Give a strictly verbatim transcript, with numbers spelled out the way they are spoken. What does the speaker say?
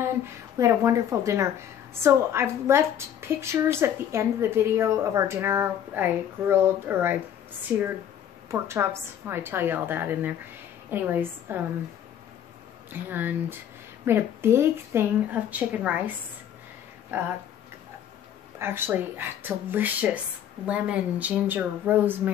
We had a wonderful dinner. So I've left pictures at the end of the video of our dinner. I grilled, or I seared pork chops. I tell you all that in there. Anyways, um, and made a big thing of chicken rice. Uh, actually, delicious lemon, ginger, rosemary.